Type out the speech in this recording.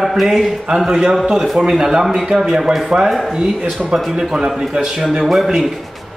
CarPlay, Android Auto de forma inalámbrica vía Wi-Fi y es compatible con la aplicación de Weblink.